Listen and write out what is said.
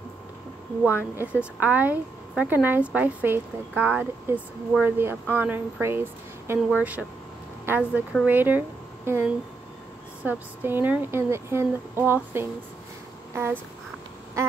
1. It says, I recognize by faith that God is worthy of honor and praise and worship as the creator and sustainer and the end of all things, as